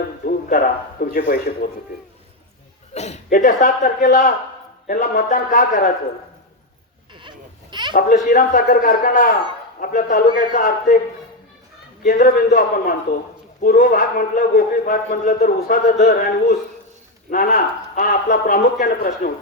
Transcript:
दूर करा, तुमचे पैसे पोहोचतील. येत्या 7 तारखेला त्यांना मतदान का करायचं? आपलं श्रीराम साखर कारखाना आपल्या तालुक्याचा आर्थिक केंद्रबिंदू आपण मानतो. पूर्व भाग म्हटलं, गोखळी भाग म्हटलं तर ऊसाचा दर आणि ऊस नाना हा आपला प्रामुख्याने प्रश्न होता.